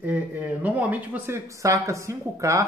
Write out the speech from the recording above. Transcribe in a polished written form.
Normalmente você saca 5 cartas.